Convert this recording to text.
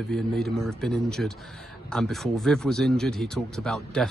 Vivianne Miedema have been injured, and before Viv was injured, he talked about